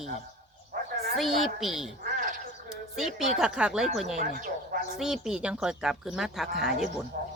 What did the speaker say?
4 ปี 4 ปีคักๆเลยพ่อใหญ่เนี่ย 4 ปีจังค่อยกลับขึ้นมาทักหายายบน